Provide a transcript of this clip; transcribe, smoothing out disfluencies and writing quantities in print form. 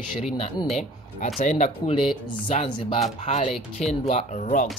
24 ataenda kule Zanzibar pale Kendwa Rocks.